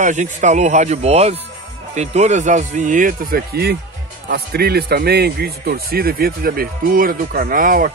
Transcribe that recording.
A gente instalou o Rádio Boss, tem todas as vinhetas aqui, as trilhas também, grid de torcida, vinheta de abertura do canal.